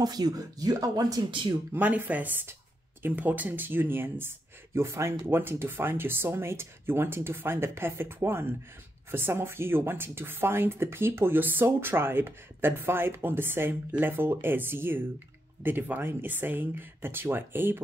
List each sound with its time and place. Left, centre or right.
0.0 s speech: right
1.7 s speech: right